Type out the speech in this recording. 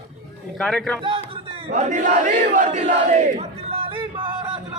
ఈ కార్యక్రమం. వర్ధిల్లాలి, వర్ధిల్లాలి.